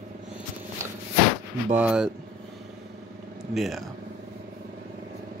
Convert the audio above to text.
But, yeah.